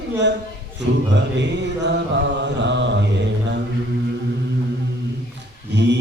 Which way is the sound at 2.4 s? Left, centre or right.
Right.